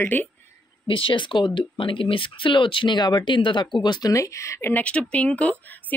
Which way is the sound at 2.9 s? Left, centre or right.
Left.